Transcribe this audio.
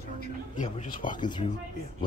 Yeah, we're just walking through.